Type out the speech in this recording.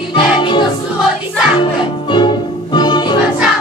Il debito suo di sangue. Li facciamo.